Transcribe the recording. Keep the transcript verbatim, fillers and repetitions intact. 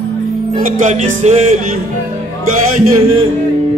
Akaniseli ngai ye.